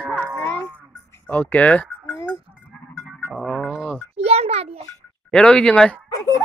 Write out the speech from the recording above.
Okay. Oh. Ero kiji ng'ae?